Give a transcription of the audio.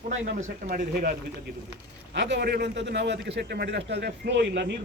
ಪುನಃ ಇನ್ನೊಮ್ಮೆ ಸೆಟ್ ಮಾಡಿದ್ರೆ ಹೇಗಾಗಿದ್ದು? ಆಗ ಅವರು ಹೇಳುವಂಥದ್ದು, ನಾವು ಅದಕ್ಕೆ ಸೆಟ್ ಮಾಡಿದ್ರೆ ಅಷ್ಟಾದರೆ ಫ್ಲೋ ಇಲ್ಲ, ನೀರು.